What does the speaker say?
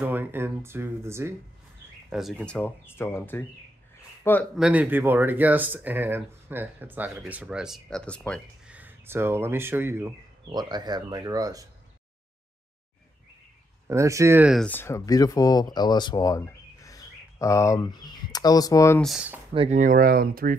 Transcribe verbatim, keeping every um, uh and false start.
Going into the Z, as you can tell, still empty. But many people already guessed, and eh, it's not gonna be a surprise at this point. So let me show you what I have in my garage. And there she is, a beautiful L S one. Um, L S one's making around three.